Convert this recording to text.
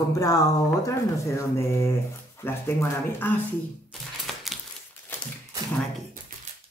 Comprado otras, no sé dónde las tengo ahora mismo. Ah, sí. Están aquí.